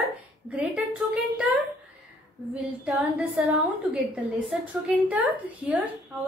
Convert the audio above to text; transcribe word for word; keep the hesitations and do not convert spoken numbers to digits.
Greater trochanter. We'll turn this around to get the lesser trochanter. Here our